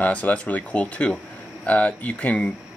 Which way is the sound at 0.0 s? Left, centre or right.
Centre.